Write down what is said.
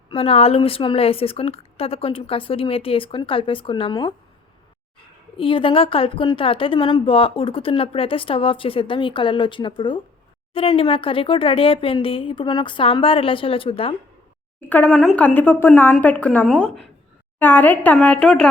మన ఆలు మిశ్రమంలో వేసేసుకొని తర్వాత కొంచెం కసూరి మేతి వేసుకొని కలిపేసుకున్నాము. ఈ విధంగా కలుపుకున్న తర్వాత ఇది మనం ఉడుకుతున్నప్పుడు అయితే స్టవ్ ఆఫ్ చేసేద్దాం ఈ కలర్లో వచ్చినప్పుడు. రండి, మన కర్రీ కూడా రెడీ అయిపోయింది. ఇప్పుడు మనం సాంబార్ ఎలా చేయాలో చూద్దాం. ఇక్కడ మనం కందిపప్పు నానబెట్టుకున్నాము. Carrot, tomato,